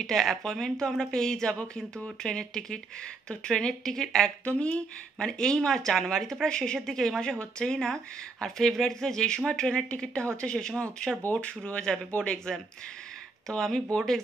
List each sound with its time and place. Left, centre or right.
0.0 s speech: centre
4.5 s speech: left
5.2 s speech: centre